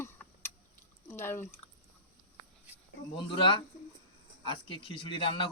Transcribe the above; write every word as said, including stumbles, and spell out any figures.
দারুণ। বন্ধুরা, আজকে খিচুড়ি রান্না।